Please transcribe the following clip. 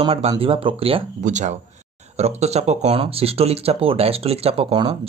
ଜମାଟ ବାନ୍ଧିବା ପ୍ରକ୍ରିୟା ବୁଝାଅ। ରକ୍ତଚାପ କ'ଣ? ସିଷ୍ଟୋଲିକ୍ ଚାପ ଓ ଡାଏଷ୍ଟୋଲିକ୍ ଚାପ କ'ଣ?